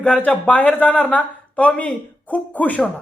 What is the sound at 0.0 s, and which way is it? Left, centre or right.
Speech, left.